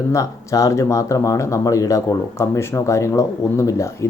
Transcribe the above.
Charge മാത്രമാണ് നമ്മൾ ഈടാക്കുള്ളൂ. കമ്മീഷനോ കാര്യങ്ങളോ ഒന്നുമില്ല.